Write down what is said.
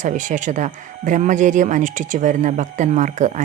സവിശേഷത ബ്രഹ്മചര്യം അനുഷ്ഠിച്ചു വരുന്ന ഭക്തന്മാർക്ക്.